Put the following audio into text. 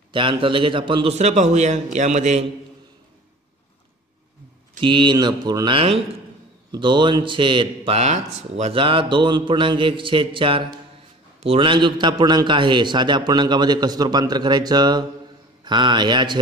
त्यानंतर लगेच आपण दुसरं पाहूया. यामध्ये 3.2/5 वजा 2.1/4. पूर्णांकयुक्त अपूर्णांक आहे. साध्या अपूर्णांकामध्ये कसं रूपांतर करायचं? हां, या.